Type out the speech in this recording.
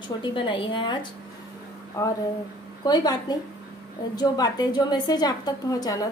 छोटी बनाई है आज, और कोई बात नहीं, जो बातें, जो मैसेज आप तक पहुंचाना।